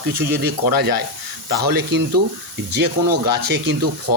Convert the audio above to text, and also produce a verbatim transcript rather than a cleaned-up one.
কিছু যদি করা যায়, তাহলে কিন্তু যে কোনো গাছে কিন্তু ফল।